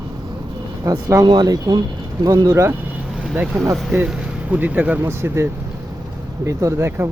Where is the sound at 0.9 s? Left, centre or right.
Right.